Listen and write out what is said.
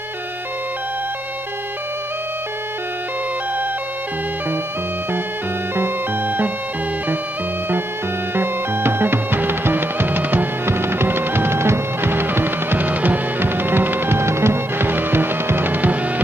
(no speech)